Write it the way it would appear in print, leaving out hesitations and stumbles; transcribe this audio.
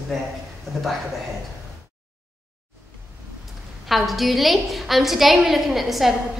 Neck and the back of the head. Howdy doodly. Today we're looking at the cervical